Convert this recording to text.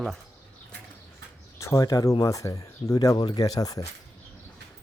6টা রুম আছে, 2 double gas আছে।